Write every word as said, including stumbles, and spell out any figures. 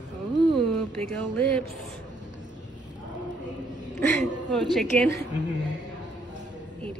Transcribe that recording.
Ooh, big old lips. Little chicken. Mm-hmm.